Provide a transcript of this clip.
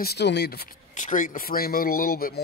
I still need to straighten the frame out a little bit more.